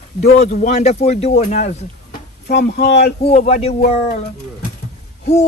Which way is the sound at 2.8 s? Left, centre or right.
Left.